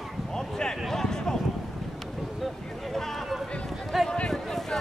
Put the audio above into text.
Dobrze,